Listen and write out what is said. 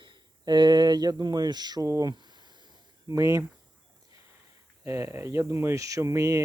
Я думаю, що ми.